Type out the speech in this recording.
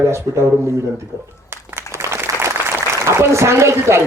व्यासपीठावरून मी विनंती करतो. आपण सांगाल ती तारीख.